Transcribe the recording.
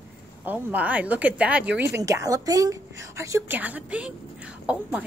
Oh my, look at that. You're even galloping? Are you galloping? Oh my.